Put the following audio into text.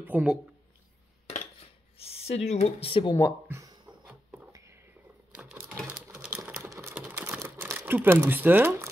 Promo. C'est du nouveau, c'est pour moi. Tout plein de boosters.